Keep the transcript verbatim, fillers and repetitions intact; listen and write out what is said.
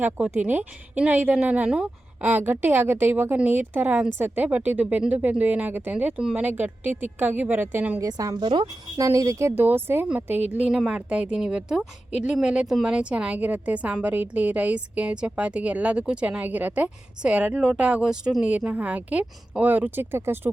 ಹಾಕೋತೀನಿ. ಇನ್ನು ಇದನ್ನು ನಾನು ಗಟ್ಟಿ ಆಗುತ್ತೆ. ಇವಾಗ ನೀರು ಥರ ಅನಿಸುತ್ತೆ, ಬಟ್ ಇದು ಬೆಂದು ಬೆಂದು ಏನಾಗುತ್ತೆ ಅಂದರೆ ತುಂಬಾ ಗಟ್ಟಿ ತಿಕ್ಕಾಗಿ ಬರುತ್ತೆ ನಮಗೆ ಸಾಂಬಾರು. ನಾನು ಇದಕ್ಕೆ ದೋಸೆ ಮತ್ತು ಇಡ್ಲಿನ ಮಾಡ್ತಾಯಿದ್ದೀನಿ ಇವತ್ತು. ಇಡ್ಲಿ ಮೇಲೆ ತುಂಬಾ ಚೆನ್ನಾಗಿರುತ್ತೆ ಸಾಂಬಾರು. ಇಡ್ಲಿ, ರೈಸ್ಗೆ, ಚಪಾತಿಗೆ ಎಲ್ಲದಕ್ಕೂ ಚೆನ್ನಾಗಿರುತ್ತೆ. ಸೊ ಎರಡು ಲೋಟ ಆಗೋಷ್ಟು ನೀರನ್ನ ಹಾಕಿ ರುಚಿಗೆ ತಕ್ಕಷ್ಟು.